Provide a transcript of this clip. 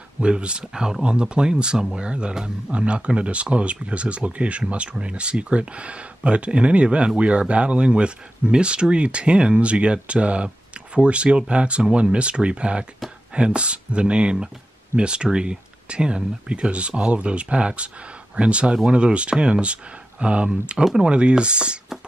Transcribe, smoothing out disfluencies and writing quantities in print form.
Lives out on the plains somewhere that I'm not going to disclose because his location must remain a secret. But in any event, we are battling with Mystery Tins. You get 4 sealed packs and 1 mystery pack, hence the name Mystery Tin, because all of those packs are inside one of those tins. Open one of these.